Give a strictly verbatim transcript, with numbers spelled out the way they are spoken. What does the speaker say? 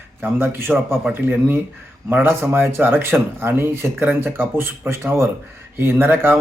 आमदार किशोरआप्पा पाटील यांनी मराठा समाजाचं आरक्षण आणि शेतकऱ्यांच्या कापूस प्रश्नावर ही येणाऱ्या काळामध्ये.